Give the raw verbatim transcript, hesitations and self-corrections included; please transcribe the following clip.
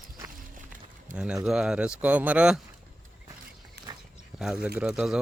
અને જો આ રસકો અમારો રાજગરો તો જો.